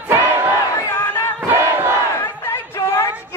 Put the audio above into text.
Taylor! Breonna Taylor! I say George.